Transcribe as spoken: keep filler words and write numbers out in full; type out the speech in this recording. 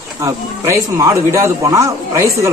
Price மாடு விடாது போனா பிரைஸுகள்.